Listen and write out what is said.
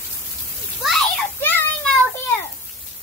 What are you doing out here?